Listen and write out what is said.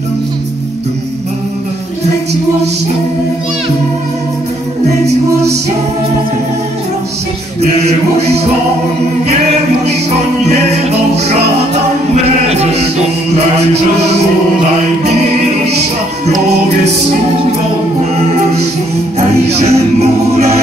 Leć głosie, leć głosie, Nie mój koń, nie mój koń, nie do brata mego, dajże mu najmilsza, krowie sługą mego. Dajże mu.